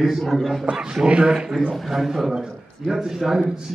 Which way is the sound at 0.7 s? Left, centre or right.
Right.